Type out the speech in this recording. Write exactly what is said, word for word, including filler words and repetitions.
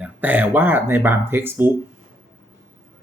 แต่ว่าในบาง textbook